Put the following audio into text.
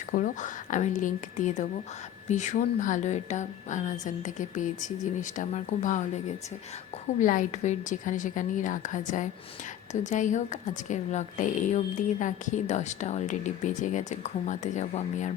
করো, আমি লিঙ্ক দিয়ে দেবো। ভীষণ ভালো, এটা অ্যামাজন থেকে পেয়েছি। জিনিসটা আমার খুব ভালো লেগেছে, খুব লাইট ওয়েট, যেখানে সেখানেই রাখা যায়। তো যাই হোক, আজকের ব্লগটা এই অবধিই রাখি। 10টা অলরেডি বেজে গেছে, ঘুমাতে যাবো আমি আর।